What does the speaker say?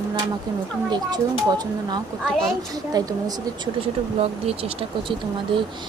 তোমরা আমাকে নতুন দেখছো, পছন্দ নাও করতে পারো, তাই তোমাদের সাথে ছোটো ছোটো ব্লগ দিয়ে চেষ্টা করছি তোমাদের।